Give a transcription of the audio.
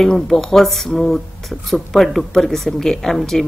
हूँ बहुत smooth super duper किस्म के MJ।